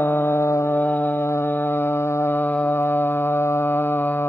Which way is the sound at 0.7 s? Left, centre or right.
Left.